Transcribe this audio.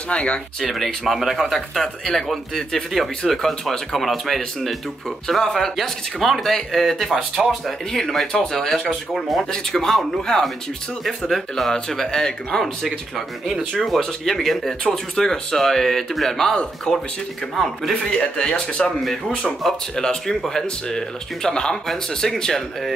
Sådan her engang. Så hjælper det ikke så meget, men der er en eller anden grund, det er fordi objektivet er koldt, tror jeg, så kommer der automatisk sådan en dug på. Så i hvert fald, jeg skal til København i dag. Det er faktisk torsdag, en helt normal torsdag, og jeg skal også i skole i morgen. Jeg skal til København nu her om en times tid efter det, eller til at være i København, cirka til klokken 21, hvor jeg så skal hjem igen. 22 stykker, så det bliver et meget kort visit i København. Men det er fordi, at jeg skal sammen med Husum op til, eller streame på hans, eller streame sammen med ham på hans second channel.